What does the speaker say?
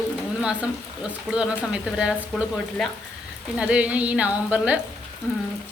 3 മാസം സ്കൂൾ തുറന്ന സമയത്ത് ഇവരെ സ്കൂളിൽ പോയിട്ടില്ല. പിന്നെ അത് കഴിഞ്ഞ് ഈ നവംബറിൽ.